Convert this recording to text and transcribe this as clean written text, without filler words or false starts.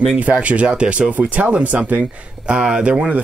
manufacturers out there. So if we tell them something, they're one of the